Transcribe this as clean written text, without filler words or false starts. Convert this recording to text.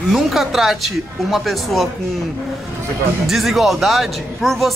Nunca trate uma pessoa com desigualdade por você.